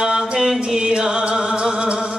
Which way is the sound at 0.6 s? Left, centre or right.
Centre.